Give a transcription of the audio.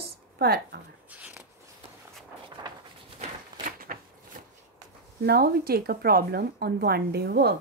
Per hour. Now we take a problem on one day work.